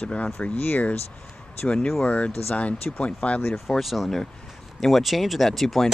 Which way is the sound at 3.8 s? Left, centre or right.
Centre.